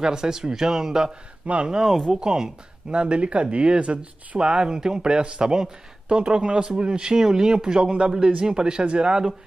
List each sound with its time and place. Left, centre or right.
0.0 s a man's voice: centre
1.5 s speech: right
1.8 s speech: centre
2.0 s speech: centre